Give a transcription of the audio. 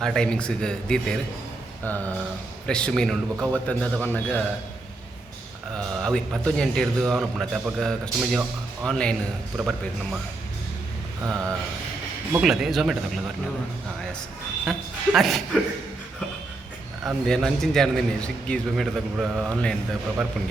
ಆ ಟೈಮಿಂಗ್ಸಿಗೆ ದೀತೇರು. ಫ್ರೆಶ್ ಮೀನು ಉಂಡು. ಬೊಕ್ಕ ಅವತ್ತಂದ ಪನ್ನಗ ಅವೇ 11 ಗಂಟೆ ಹಿಡ್ದು ಆನ್ ಉಪ್ಪುಂಡತ್ತೆ. ಅಪಗ ಕಸ್ಟಮರ್ ಆನ್ಲೈನ್ ಪೂರ ಬರ್ಪೇರು. ನಮ್ಮ ಮೊಗ್ಲದೆ ಝೊಮ್ಯಾಟೊ ತಗೊಳ್ಳೋದು. ಹಾಂ, ಎಸ್, ಅಂದೆ ನಂಚಿನ ಚಾನದಿನಿ ಸ್ವಿಗ್ಗಿ ಝೊಮ್ಯಾಟೊ ಪೂರ ಆನ್ಲೈನ್ ಪೂರ ಬರ್ಪುಂಡು.